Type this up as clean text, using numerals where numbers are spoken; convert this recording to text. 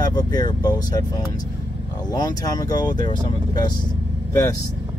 I have a pair of Bose headphones. A long time ago, they were some of the best.